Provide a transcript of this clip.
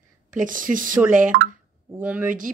Plexus solaire, où on me dit